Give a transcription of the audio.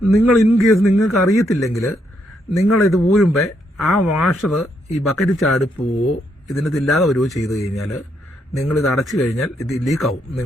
നിങ്ങൾ in case നിങ്ങൾക്ക് അറിയത്തില്ലെങ്കിൽ നിങ്ങളിത് ഊരുമ്പോൾ ആ വാഷർ ഈ ബക്കറ്റ് ചാടി പോവോ ഇതിനകത്തില്ലാതെ വരുവോ ചെയ്ത് കഴിഞ്ഞാൽ നിങ്ങളിത് അടച്ചു കഴിഞ്ഞാൽ ഇത് ലീക്കാവും.